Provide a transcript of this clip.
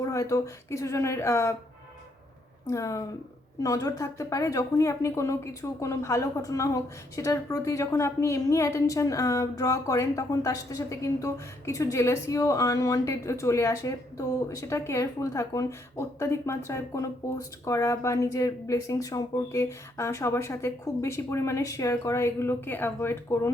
হয়তো কিছু জনের নজর থাকতে পারে। যখনই আপনি কোনো কিছু, কোনো ভালো ঘটনা হোক, সেটার প্রতি যখন আপনি এমনি অ্যাটেনশন ড্র করেন, তখন তার সাথে সাথে কিন্তু কিছু জেলাসিও আনওয়ান্টেড চলে আসে। তো সেটা কেয়ারফুল থাকুন। অত্যাধিক মাত্রায় কোনো পোস্ট করা বা নিজের ব্লেসিংস সম্পর্কে সবার সাথে খুব বেশি পরিমাণে শেয়ার করা, এগুলোকে অ্যাভয়েড করুন।